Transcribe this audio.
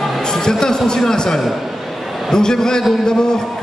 Certains sont aussi dans la salle. Donc j'aimerais donc d'abord